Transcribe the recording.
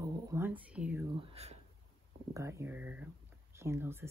Once you got your candles to